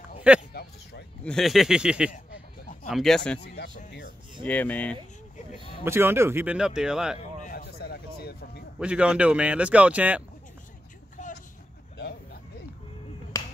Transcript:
That was a strike. I'm guessing. I can see that from here. Yeah, man. What you gonna do? He been up there a lot. I just said I could see it from here. What you gonna do, man? Let's go, champ. No, not me.